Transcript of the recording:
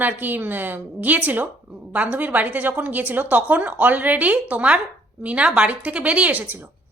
আর কি গিয়েছিল, বান্ধবীর বাড়িতে যখন গিয়েছিল, তখন অলরেডি তোমার মিনা বাড়ির থেকে বেরিয়ে এসেছিল।